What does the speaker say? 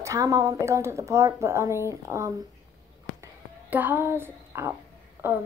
Time I won't be going to the park, but I mean, guys,